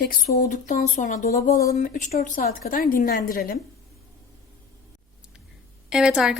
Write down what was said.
Kek soğuduktan sonra dolaba alalım ve 3-4 saat kadar dinlendirelim. Evet arkadaşlar.